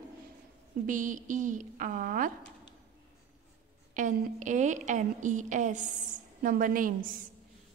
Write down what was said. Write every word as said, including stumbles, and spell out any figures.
B E R N A M E S, number names.